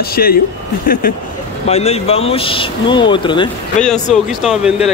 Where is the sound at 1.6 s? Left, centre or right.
Centre.